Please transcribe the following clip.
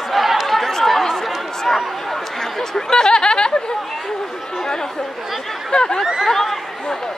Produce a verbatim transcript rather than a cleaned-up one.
The best dentist from the start. I don't feel good.